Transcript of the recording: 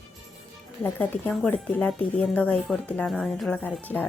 വിളക്ക് കത്തിക്കാൻ കൊടുത്തില്ല, തിരി എന്തോ കൈ കൊടുത്തില്ല എന്ന് പറഞ്ഞിട്ടുള്ള കരച്ചിലാണ്.